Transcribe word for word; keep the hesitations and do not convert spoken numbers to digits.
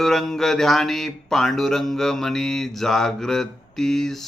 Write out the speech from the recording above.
पांडुरंग ध्यानी पांडुरंग मनी जागृती.